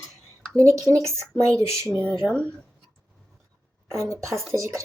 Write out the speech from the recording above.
Minik minik sıkmayı düşünüyorum. Yani pastacı.